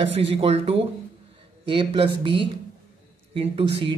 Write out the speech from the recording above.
F is equal to A plus B into C.